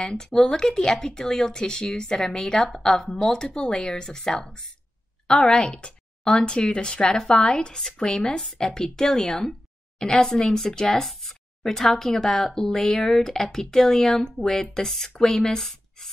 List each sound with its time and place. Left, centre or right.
0.0 s a woman's voice: centre